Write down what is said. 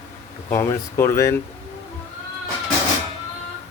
Comments করবেন।